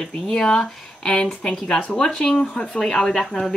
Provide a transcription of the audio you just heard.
Of the year, and thank you guys for watching. Hopefully I'll be back with another